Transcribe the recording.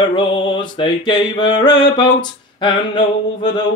Oars, they gave her a boat, and over the